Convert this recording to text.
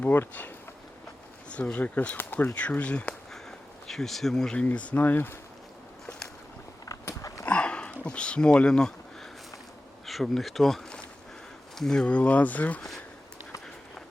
Борті. Це вже якась в кольчузі. Щось я, може, і не знаю. Обсмолено, щоб ніхто не вилазив.